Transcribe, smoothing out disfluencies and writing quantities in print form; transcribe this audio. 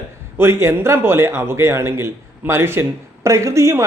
ഒരു യന്ത്രം പോലെ ആവുകയാണെങ്കിൽ മനുഷ്യൻ പ്രകൃതിയുമായി.